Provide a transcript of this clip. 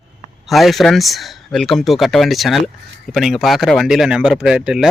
Hi friends, welcome to Kattavandi channel. இப்போ நீங்கள் பார்க்குற வண்டியில் நம்பர் பிளேட் இல்லை.